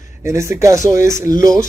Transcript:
En este caso es los.